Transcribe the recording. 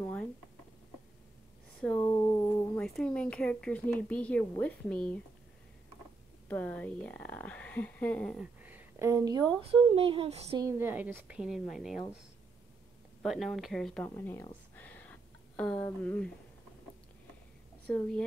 One. So my three main characters need to be here with me. But yeah. And you also may have seen that I just painted my nails. But no one cares about my nails. So yeah.